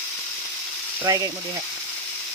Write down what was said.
Try kay mo diha.